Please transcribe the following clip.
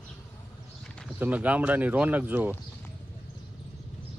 તમે ગામડાની રોનક જુઓ.